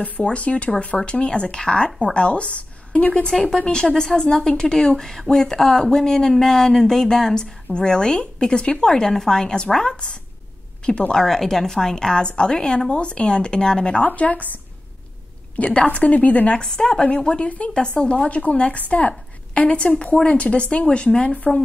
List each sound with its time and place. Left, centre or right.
0.0 s a woman's voice: left
3.3 s a woman's voice: centre
14.0 s a woman's voice: left
16.5 s a woman's voice: centre
21.5 s a woman's voice: centre